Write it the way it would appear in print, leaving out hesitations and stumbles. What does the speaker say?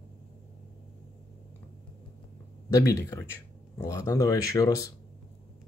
Добили, короче. Ладно, давай еще раз.